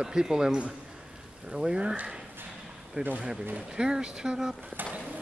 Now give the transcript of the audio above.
The people in earlier, they don't have any chairs set up.